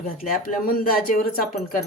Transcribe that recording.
घातले. आपल्या मंद आचेवरच आपण करणार.